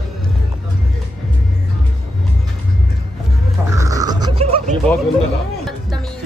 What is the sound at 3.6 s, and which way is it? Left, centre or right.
Roaring cats, centre.